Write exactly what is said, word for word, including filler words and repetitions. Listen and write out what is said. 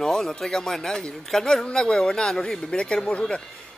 No, no traiga más nadie. El canoa es una huevonada, no sirve. Mira qué hermosura.